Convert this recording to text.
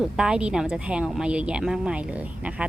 ใต้ดินนะมันจะแทงออกมาเยอะแยะมากมายเลยนะคะ